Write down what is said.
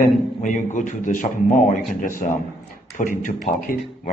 Then when you go to the shopping mall, you can just put into pocket.